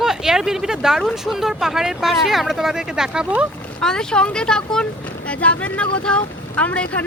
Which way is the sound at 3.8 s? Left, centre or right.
Centre.